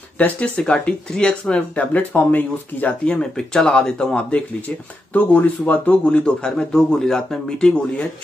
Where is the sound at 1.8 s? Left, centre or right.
Left.